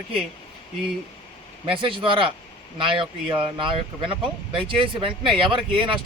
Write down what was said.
ఈ మెసేజ్ ద్వారా నా యొక్క విన్నపం, దయచేసి వెంటనే ఎవరికి ఏ నష్టం.